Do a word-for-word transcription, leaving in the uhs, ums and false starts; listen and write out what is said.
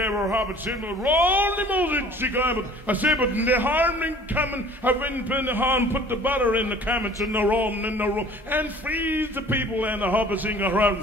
Hobbits in the roll the Moses I say, but the harm coming, I've been the harm, put the butter in the comments in the room, in the room, and freeze the people and the hobbits in the.